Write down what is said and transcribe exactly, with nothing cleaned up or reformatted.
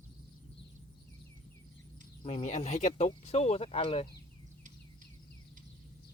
ไม่มีอันไหนกระตุกสู้สักอันเลย